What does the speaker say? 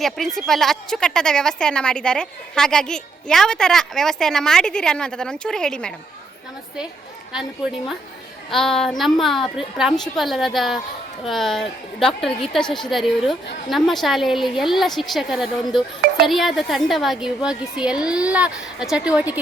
Principal ಅಚ್ಚುಕಟ್ಟಾದ ವ್ಯವಸ್ಥೆಯನ್ನು ಮಾಡಿದ್ದಾರೆ. ಹಾಗಾಗಿ ಯಾವ ಥರ ವ್ಯವಸ್ಥೆಯನ್ನು ಮಾಡಿದ್ದೀರಿ ಅನ್ನುವಂಥದ್ದನ್ನು ಒಂಚೂರು ಹೇಳಿ ಮೇಡಮ್. ನಮಸ್ತೆ, ನಾನು ಪೂರ್ಣಿಮಾ. ನಮ್ಮ ಪ್ರಾಂಶುಪಾಲರಾದ ಡಾಕ್ಟರ್ ಗೀತಾ ಶಶಿಧರ್ ಇವರು ನಮ್ಮ ಶಾಲೆಯಲ್ಲಿ ಎಲ್ಲ ಶಿಕ್ಷಕರನ್ನು ಒಂದು ಸರಿಯಾದ ತಂಡವಾಗಿ ವಿಭಾಗಿಸಿ ಎಲ್ಲ ಚಟುವಟಿಕೆ.